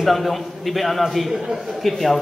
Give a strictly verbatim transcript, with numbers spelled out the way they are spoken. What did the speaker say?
当中，你欲按怎去去调？